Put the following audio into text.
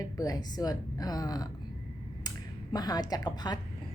เปื่อยสวด มหาจักรพรรดิ